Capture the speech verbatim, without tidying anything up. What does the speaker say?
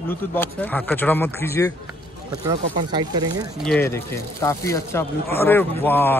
Bluetooth box है। हाँ, कचरा मत कीजिए, कचरा को अपन साइड करेंगे। ये देखिए काफी अच्छा ब्लूटूथ। अरे वाह।